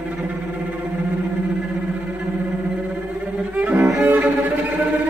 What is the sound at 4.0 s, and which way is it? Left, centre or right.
Cello, right.